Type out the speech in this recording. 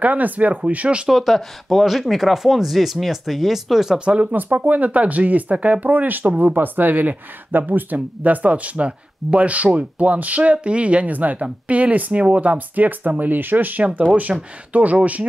Стаканы сверху, еще что-то. Положить микрофон, здесь место есть, то есть абсолютно спокойно. Также есть такая прорезь, чтобы вы поставили, допустим, достаточно большой планшет и, я не знаю, там пели с него, там с текстом или еще с чем-то. В общем, тоже очень